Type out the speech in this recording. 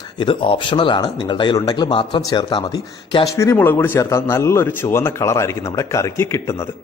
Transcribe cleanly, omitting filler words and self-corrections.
ഇത് ഓപ്ഷണലാണ്, നിങ്ങളുടെ കയ്യിലുണ്ടെങ്കിൽ മാത്രം ചേർത്താൽ മതി. കാശ്മീരി മുളക് പൊടി ചേർത്താൽ നല്ലൊരു ചുവന്ന കളറായിരിക്കും നമ്മുടെ കറിക്ക് കിട്ടുന്നത്.